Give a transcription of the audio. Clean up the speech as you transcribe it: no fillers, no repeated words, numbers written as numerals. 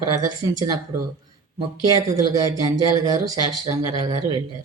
ప్రదర్శించినప్పుడు ముఖ్య అతిథులుగా జంధ్యాల గారు, శాసరంగారావు గారు వెళ్ళారు.